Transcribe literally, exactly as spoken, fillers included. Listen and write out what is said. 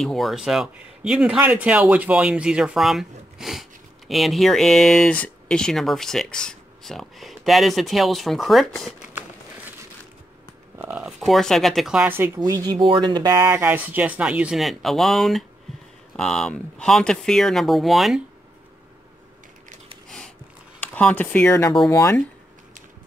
Horror. So you can kind of tell which volumes these are from. And here is issue number six. So that is the Tales from Crypt. Uh, of course, I've got the classic Ouija board in the back. I suggest not using it alone. Um, Haunt of Fear number one. Haunt of Fear number one.